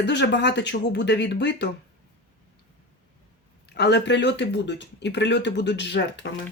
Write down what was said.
Дуже багато чого буде відбито, але прильоти будуть. І прильоти будуть з жертвами.